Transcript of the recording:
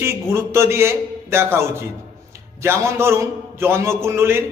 গুরুত্ব দিয়ে দেখা উচিত। যেমন ধরুন জন্মকুণ্ডলীর।